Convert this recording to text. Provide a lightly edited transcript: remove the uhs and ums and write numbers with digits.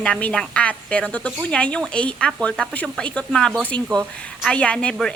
Namin ng at. Pero ang totoo po niya, yung A, apple, tapos yung paikot, mga bossing ko, ayan, never.